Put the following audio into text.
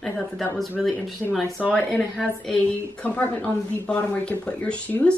I thought that that was really interesting when I saw it, and it has a compartment on the bottom where you can put your shoes.